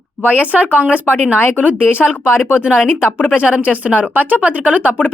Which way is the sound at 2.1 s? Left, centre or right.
Centre.